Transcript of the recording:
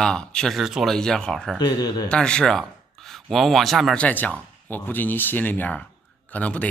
啊，确实做了一件好事。对对对。但是啊，我往下面再讲，我估计你心里面可能不得。